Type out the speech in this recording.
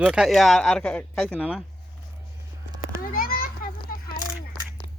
আর খাইছি না না।